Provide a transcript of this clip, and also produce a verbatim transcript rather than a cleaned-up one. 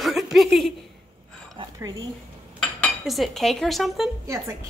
Would be. That pretty. Is it cake or something? Yeah, it's like